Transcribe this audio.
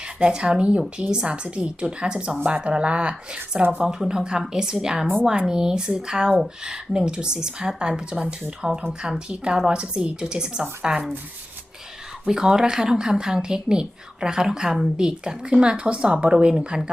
และเช้านี้อยู่ที่ 34.52 บาทต่อดอลลาร์สำหรับกองทุนทองคำ SPDR เมื่อวานนี้ซื้อเข้า 1.45 ตัน ปัจจุบันถือทองคำที่ 914.72 ตัน วิเคราะห์ราคาทองคำทางเทคนิค ราคาทองคำดีดกลับขึ้นมาทดสอบบริเวณ